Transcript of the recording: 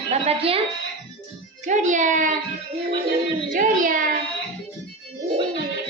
બાબા ક્યાં? ચોરિયા, ચોરિયા.